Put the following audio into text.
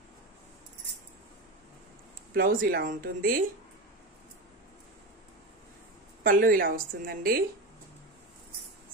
Blouse ఇలా ఉంటుంది, పళ్ళు ఇలా వస్తుందండి.